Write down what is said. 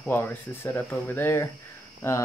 Walrus is set up over there.